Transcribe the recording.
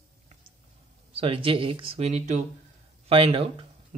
Sorry, Jx, we need to find out.